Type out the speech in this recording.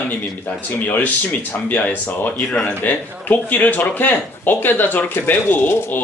님입니다. 지금 열심히 잠비아에서 일을 하는데 도끼를 저렇게 어깨에다 저렇게 메고.